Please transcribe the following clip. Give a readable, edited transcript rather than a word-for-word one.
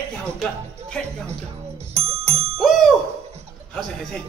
右腳，踢右腳，唞上氣先。